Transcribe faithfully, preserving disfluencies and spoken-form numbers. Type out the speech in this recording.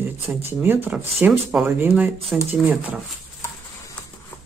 Сантиметров, семь с половиной сантиметров.